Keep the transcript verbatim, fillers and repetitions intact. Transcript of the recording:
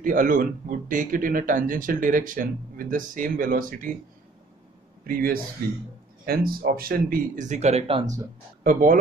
Alone would take it in a tangential direction with the same velocity previously. Hence, option B is the correct answer. A ball